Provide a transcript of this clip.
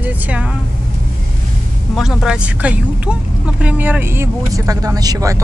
Можно брать каюту, например, и будете тогда ночевать.